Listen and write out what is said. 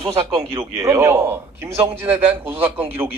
고소사건 기록이에요. 그럼요. 김성진에 대한 고소사건 기록이.